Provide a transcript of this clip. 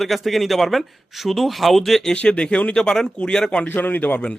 কাছ থেকে নিতে পারবেন। শুধু হাউজে এসে দেখেও নিতে পারেন, কুরিয়ারের কন্ডিশনেও নিতে পারবেন।